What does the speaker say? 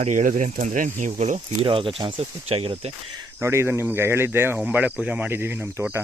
ಮಾಡಿ ಹೇಳಿದ್ರಿ ಅಂತಂದರೆ ನೀವುಗಳು ಹೀರೋ ಆಗೋ ಚಾನ್ಸಸ್ ಹೆಚ್ಚಾಗಿರುತ್ತೆ. ನೋಡಿ, ಇದು ನಿಮ್ಗೆ ಹೇಳಿದ್ದೆ, ಹೊಂಬಾಳೆ ಪೂಜೆ ಮಾಡಿದ್ದೀವಿ ನಮ್ಮ ತೋಟ.